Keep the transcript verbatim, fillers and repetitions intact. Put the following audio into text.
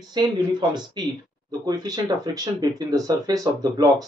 Same uniform speed, the coefficient of friction between the surface of the blocks.